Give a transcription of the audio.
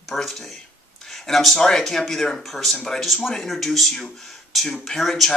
Birthday. And I'm sorry I can't be there in person, but I just want to introduce you to Parent-Child.